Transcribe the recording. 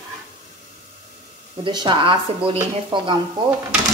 Vou deixar a cebolinha refogar um pouco.